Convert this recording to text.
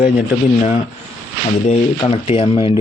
കഴിഞ്ഞിട്ട് പിന്നെ അതിൽ കണക്ട് ചെയ്യാൻ വേണ്ടി.